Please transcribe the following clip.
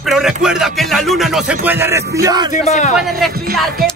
Pero recuerda que en la luna no se puede respirar. No se puede respirar, qué.